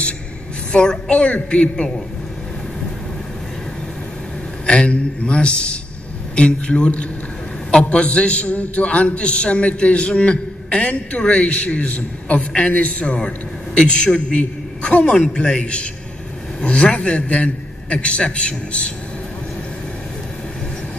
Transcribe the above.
For all people and must include opposition to anti-Semitism and to racism of any sort. It should be commonplace rather than exceptions.